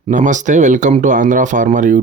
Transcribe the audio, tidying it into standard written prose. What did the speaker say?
నమస్తే, welcome to Andhra farmer.